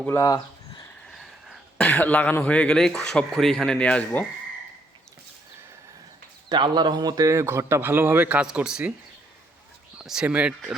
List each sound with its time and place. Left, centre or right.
0.2 s a sound: left
1.1 s a sound: centre
1.8 s speech: left
6.5 s speech: right
7.3 s a man's voice: right
8.4 s speech: centre
10.0 s speech: centre
10.2 s speech: right